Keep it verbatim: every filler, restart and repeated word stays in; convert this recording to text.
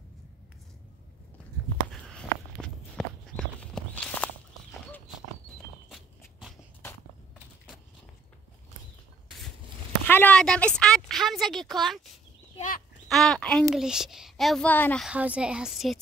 Hallo Adam, ist Ad Hamza gekommen? Ja. Ah, eigentlich. Er war nach Hause erst jetzt.